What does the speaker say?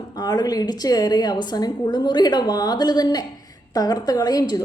ആളുകൾ ഇടിച്ചു കയറി അവസാനം കുളിമുറിയുടെ വാതിൽ തന്നെ തകർത്ത് കളയുകയും ചെയ്തു.